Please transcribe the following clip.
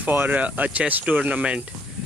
For a chess tournament.